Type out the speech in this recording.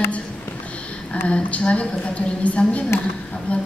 Человека, который, несомненно, обладает.